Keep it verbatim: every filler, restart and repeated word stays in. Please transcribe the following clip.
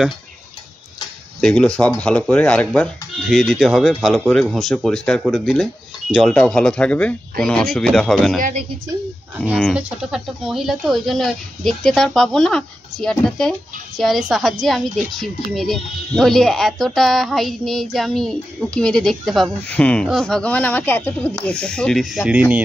এগুলো সব ভালো করে আরেকবার ধুয়ে দিতে হবে, ভালো করে ঘষে পরিষ্কার করে দিলে জলটাও ভালো থাকবে, কোনো অসুবিধা হবে না। চেয়ার রেখেছি আমি, আসলে ছোটখাটো মহিলা তো, ওই জন্য দেখতে তো আর পাবো না। চেয়ারটাতে, চেয়ারের সাহায্যে আমি দেখি উকি মেরে, নইলে এতটা হাইট নেই যে আমি উকি মেরে দেখতে পাবো। ও ভগবান আমাকে এতটুকু দিয়েছে। সিঁড়ি সিঁড়ি নিয়ে।